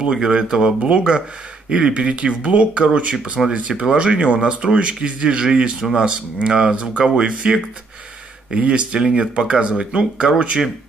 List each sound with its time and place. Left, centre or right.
0.0 s speech: centre
8.5 s speech: right